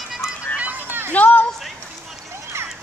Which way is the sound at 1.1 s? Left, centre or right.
Left.